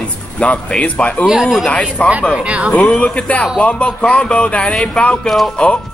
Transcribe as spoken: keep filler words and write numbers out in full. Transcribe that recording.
He's not phased by. Ooh, Yeah, no, nice combo. Right. Ooh, look at that. Wombo combo. That ain't Falco. Oh.